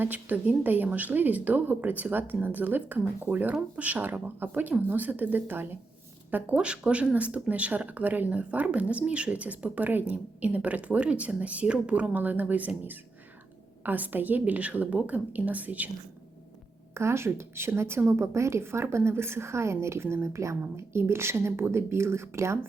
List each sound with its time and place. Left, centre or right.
0.0 s speech: right
6.6 s speech: centre
16.9 s speech: right